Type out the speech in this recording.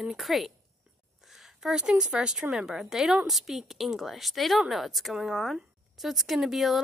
In a crate. First things first, remember, they don't speak English. They don't know what's going on. So it's going to be a little